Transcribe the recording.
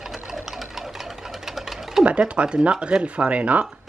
ومن بعد تقعد لنا غير الفارينه.